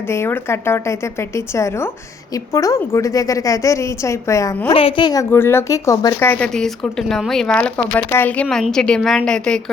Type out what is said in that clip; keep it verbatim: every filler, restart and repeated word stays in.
దేవుడు కట్అవుట్ అయితే పెట్టించారు. ఇప్పుడు గుడి దగ్గరికి అయితే రీచ్ అయిపోయాము. ఇప్పుడైతే ఇక గుడిలోకి కొబ్బరికాయ అయితే తీసుకుంటున్నాము. ఇవాళ కొబ్బరికాయలకి మంచి డిమాండ్ అయితే ఇక్కడ.